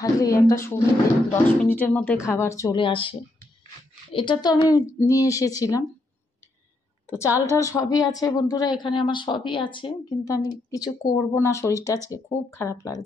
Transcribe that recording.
থাকলে একটা সুবিধে, 10 মিনিটের মধ্যে খাবার চলে আসে। এটা তো আমি নিয়ে এসেছিলাম। তো চাল টাল সবই আছে বন্ধুরা, এখানে আমার সবই আছে, কিন্তু আমি কিছু করব না, শরীরটা আজকে খুব খারাপ লাগছে।